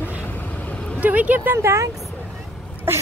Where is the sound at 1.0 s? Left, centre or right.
Right.